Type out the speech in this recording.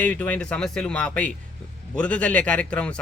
ఇటువంటి సమస్యలు మాపై బురద జల్లే కార్యక్రమం.